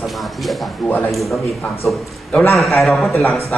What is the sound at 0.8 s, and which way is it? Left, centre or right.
Speech, left.